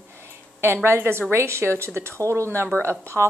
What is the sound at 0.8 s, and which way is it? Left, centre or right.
A woman's voice, right.